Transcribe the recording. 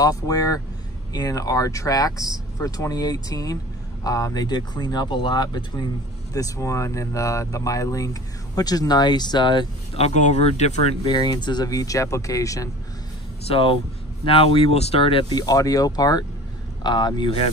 Software in our tracks for 2018. They did clean up a lot between this one and the MyLink, which is nice. I'll go over different variances of each application. So now we will start at the audio part. You have